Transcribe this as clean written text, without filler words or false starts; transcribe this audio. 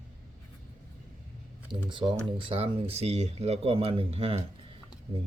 12 13 14แล้วก็มา15 1